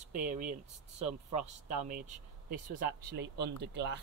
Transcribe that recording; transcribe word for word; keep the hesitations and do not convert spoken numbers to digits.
Experienced some frost damage. This was actually under glass.